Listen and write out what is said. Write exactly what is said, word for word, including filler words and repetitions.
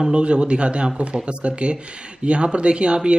हम लोग जो वो दिखाते हैं आपको फोकस करके। यहाँ पर देखिए आप ये।